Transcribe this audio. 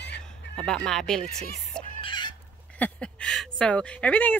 about my abilities. So everything is